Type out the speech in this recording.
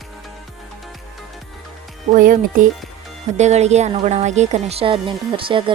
ವಯೋಮಿತಿ: ಹುದ್ದೆಗಳಿಗೆ ಅನುಗುಣವಾಗಿ ಕನಿಷ್ಠ 18 ವರ್ಷ.